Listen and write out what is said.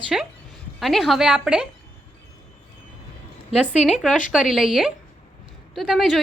છે અને હવે આપણે લસ્સીને ક્રશ કરી લઈએ. તો તમે જોઈ